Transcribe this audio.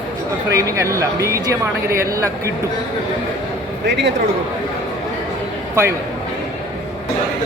Framing എല്ലാം, BGM ആണെങ്കിൽ എല്ലാം കിട്ടും. റേറ്റിംഗ് എത്ര കൊടുക്കും? 5.